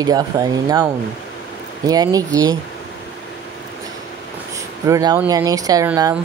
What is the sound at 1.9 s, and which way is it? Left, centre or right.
Speech, centre.